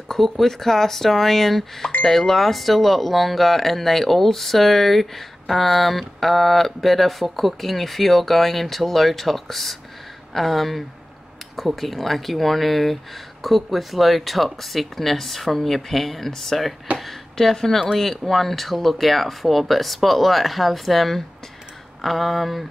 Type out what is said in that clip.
Cook with cast iron. They last a lot longer, and they also are better for cooking if you're going into low tox cooking, like you want to cook with low toxicness from your pan. So definitely one to look out for. But Spotlight have them.